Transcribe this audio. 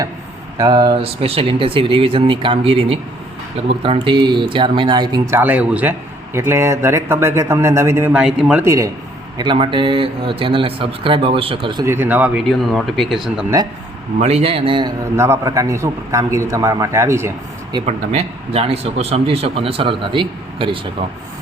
Special intensive રિવિઝનની કામગીરીની લગભગ 3થી 4 મહિના I think ચાલે એવું છે. એટલે દરેક તબક્કે તમને નવી નવી માહિતી મળતી રહે એટલા માટે ચેનલને સબસ્ક્રાઈબ અવશ્ય કરશો, જેથી નવા વિડીયોનું નોટિફિકેશન તમને મળી જાય અને નવા પ્રકારની શું કામગીરી તમારા માટે આવી છે એ પણ તમે જાણી શકો, સમજી શકો અને સરળતાથી કરી શકો.